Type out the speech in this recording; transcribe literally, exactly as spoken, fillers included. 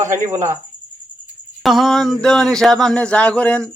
বাসায় নিব না। তখন দেওয়ানি সাহেব, আপনি যা করেন।